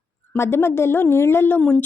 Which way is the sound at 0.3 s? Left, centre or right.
Left.